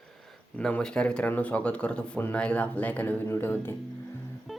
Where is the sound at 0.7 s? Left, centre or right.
Centre.